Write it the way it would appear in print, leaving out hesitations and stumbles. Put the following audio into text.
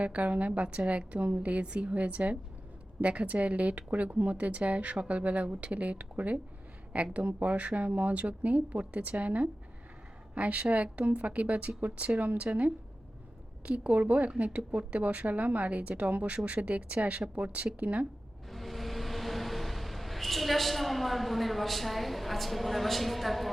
কারণে বাচ্চারা একদম লেজি হয়ে যায়, দেখা যায় লেট করে ঘুমোতে যায়, সকালবেলা উঠে লেট করে, একদম পড়াশোনার মনোযোগ নেই, পড়তে চায় না। আয়শা একদম ফাঁকিবাজি করছে রমজানে। কি করব, এখন একটু পড়তে বসালাম। আর এই যে টম বসে বসে দেখছে আয়শা পড়ছে কিনা। চলে আসলাম আমার বোনের বাসায়। আজকে বোনের বাসায় ইফতার।